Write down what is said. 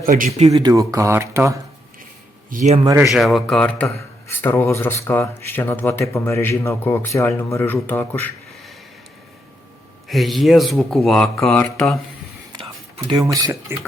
AGP відеокарта. Є мережева карта старого зразка, ще на два типи мережі, на коаксіальну мережу також. Є звукова карта. Подивимося, яка.